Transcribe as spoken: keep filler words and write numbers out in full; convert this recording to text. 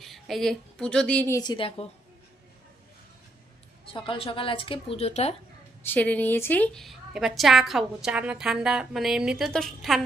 এই যে পুজো দিয়ে নিয়েছি দেখো, সকাল সকাল আজকে পুজোটা সেরে নিয়েছি। এবার চা খাবো। চা না ঠান্ডা, মানে এমনিতে তো ঠান্ডা।